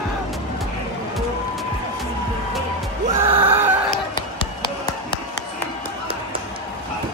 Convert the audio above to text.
Ouais.